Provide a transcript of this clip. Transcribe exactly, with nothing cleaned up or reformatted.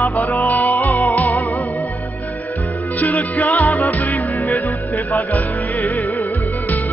Parola, cercava prima di tutte fa carriera.